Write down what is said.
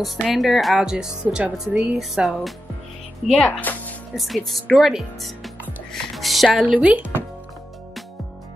Sander, I'll just switch over to these. So yeah, let's get started, shall we?